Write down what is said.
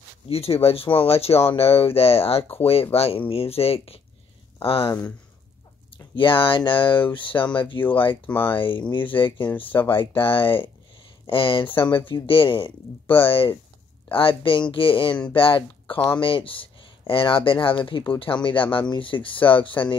YouTube, I just want to let you all know that I quit writing music. Yeah, I know some of you liked my music and stuff like that, and some of you didn't, but I've been getting bad comments, and I've been having people tell me that my music sucks, I need